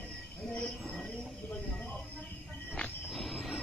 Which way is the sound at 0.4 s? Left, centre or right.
Centre.